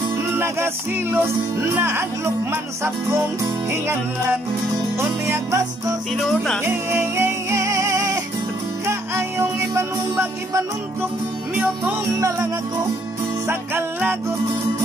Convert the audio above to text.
Nagasilos, nahadlok man sa kong hinganlan. Unyag bastos. Tinuod na. Yeah. Kaayong ipanumbag, ipanuntok, miyotong na lang ako sa kalagot.